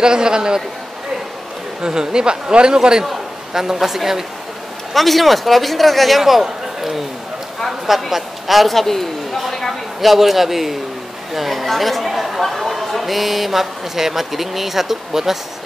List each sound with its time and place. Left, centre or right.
0.0 s speech: right
1.8 s speech: right
3.7 s a man's voice: centre
4.9 s a man's voice: centre
8.7 s a woman's voice: centre
9.9 s a man's voice: centre